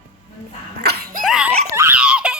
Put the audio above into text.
มันสาม